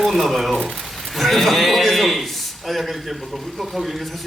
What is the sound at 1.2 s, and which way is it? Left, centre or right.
A man's voice, centre.